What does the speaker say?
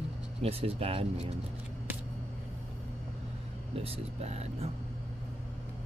This is bad, man. This is bad.